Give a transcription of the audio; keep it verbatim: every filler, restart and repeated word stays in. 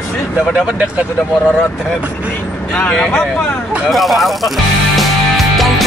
Dapat-dapat dekat udah mau rorotan. Nah, nggak apa-apa. Nggak apa-apa.